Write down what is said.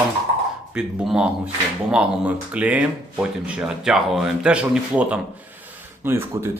Під бумагу все. Бумагу ми вклеїмо, потім ще оттягуємо теж уніфлотом. Ну і в кути.